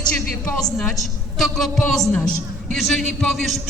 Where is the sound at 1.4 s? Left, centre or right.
Centre.